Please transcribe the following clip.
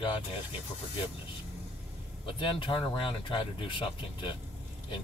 God and ask Him for forgiveness. But then turn around and try to do something to